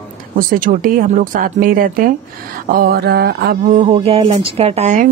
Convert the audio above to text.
उससे छोटी, हम लोग साथ में ही रहते हैं। और अब हो गया है लंच का टाइम।